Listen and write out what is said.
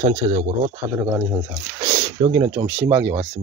전체적으로 타들어가는 현상. 여기는 좀 심하게 왔습니다.